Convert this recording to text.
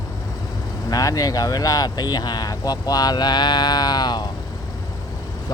ขณะนี้ก็เวลาตี 5 กว่าๆ แล้ว